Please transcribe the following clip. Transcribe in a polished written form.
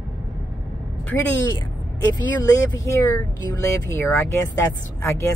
Pretty, if you live here, you live here. I guess that's